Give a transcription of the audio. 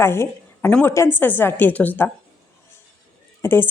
आहे आणि मोठ्यांच्यासाठी येतो सुद्धा. ते.